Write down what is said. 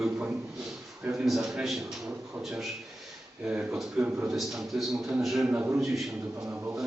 Był w pewnym zakresie chociaż pod wpływem protestantyzmu, ten Rzym nawrócił się do Pana Boga.